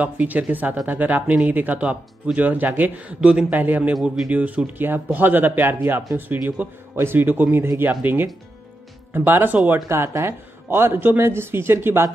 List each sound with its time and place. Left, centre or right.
0.0 s speech: right
3.9 s speech: centre
4.3 s speech: right